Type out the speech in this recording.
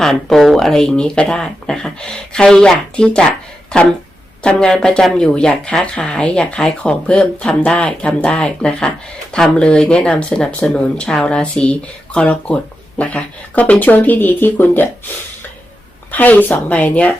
านโปรอะไรอย่างนี้ก็ได้นะคะ ใครอยากที่จะทำงานประจำอยู่อยากค้าขาย อยากขายของเพิ่มทำได้ทำได้นะคะทำเลยแนะนำสนับสนุนชาวราศีกรกฎนะคะ ก็เป็นช่วงที่ดีที่คุณจะ ไพ่สองใบเนี้ย